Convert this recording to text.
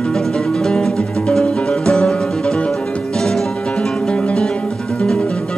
(no speech)